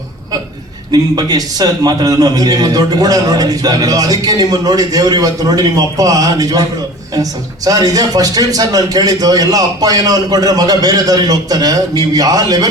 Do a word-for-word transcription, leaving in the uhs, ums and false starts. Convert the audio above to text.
ನಿಮ್ ಬಗ್ಗೆ ಎಷ್ಟು ಸರ್ ಮಾತಾಡಿದ್ರು ನಮಗೆ ನಿಮ್ಮ ದೊಡ್ಡ ಗುಣ ನೋಡಿ ನಿಜವಾಗ್ಲೂ. ಅದಕ್ಕೆ ನಿಮ್ಮನ್ನ ನೋಡಿ ದೇವ್ರು ಇವತ್ತು ನೋಡಿ ನಿಮ್ಮ ಅಪ್ಪ ನಿಜವಾಗ್ಲು. ಸರ್. ಸರ್, ಇದೇ first time sir ನಾನು ಕೇಳಿದ್ದು. ಎಲ್ಲ ಅಪ್ಪ ಏನೋ ಅನ್ಕೊಂಡ್ರೆ ಮಗ ಬೇರೆ ದಾರಿಲಿ ಹೋಗ್ತಾನೆ. ನೀವು ಯಾವ ಲೆವೆಲ್.